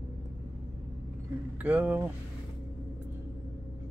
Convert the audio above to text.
Here we go.